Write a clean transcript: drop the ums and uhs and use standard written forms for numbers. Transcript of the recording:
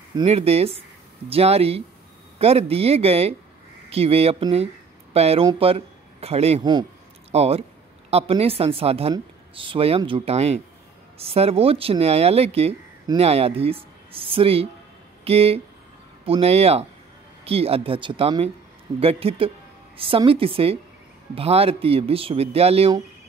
निर्देश जारी कर दिए गए कि वे अपने पैरों पर खड़े हों और अपने संसाधन स्वयं जुटाएं। सर्वोच्च न्यायालय के न्यायाधीश श्री के पुनैया की अध्यक्षता में गठित समिति से भारतीय विश्वविद्यालयों।